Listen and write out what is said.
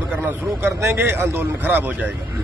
करना शुरू कर देंगे, आंदोलन खराब हो जाएगा।